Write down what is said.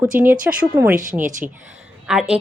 কুচি নিয়েছি আর শুকনো মরিচ নিয়েছি। আর।